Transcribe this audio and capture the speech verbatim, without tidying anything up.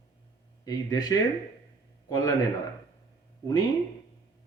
এই দেশের কল্যাণে না, উনি।